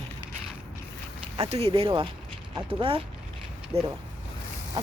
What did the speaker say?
아뚜기 내려와. 아뚜가 내려와.